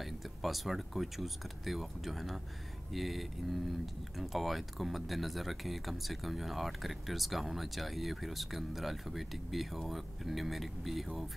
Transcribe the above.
Password को choose करते वक्त जो है ना ये इन कवायद को मद्देनज़र रखें। कम से कम जो है 8 करेक्टर्स का होना चाहिए, फिर उसके अंदर अल्फ़ाबेटिक भी हो, फिर न्यूमेरिक भी हो।